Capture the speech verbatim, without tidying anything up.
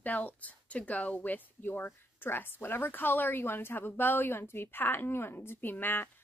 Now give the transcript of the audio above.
belt to go with your dress. Whatever color you want it to have a bow, you want it to be patent, you want it to be matte.